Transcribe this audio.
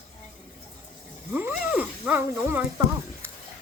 나 이거 너무 맛있다.